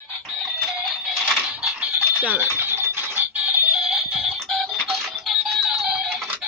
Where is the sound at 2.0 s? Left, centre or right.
Right.